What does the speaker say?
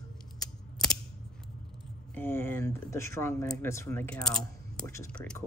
And the strong magnets from the gal, which is pretty cool.